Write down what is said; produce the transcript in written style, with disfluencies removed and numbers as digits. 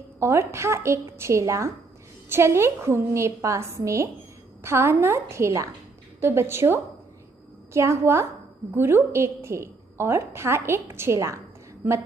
और था एक चेला, चले घूमने पास में था न थेला। तो बच्चों, क्या हुआ? गुरु एक थे और था एक चेला।